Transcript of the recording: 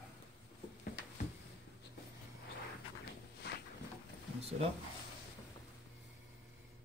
Comme cela.